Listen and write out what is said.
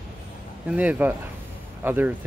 And they have other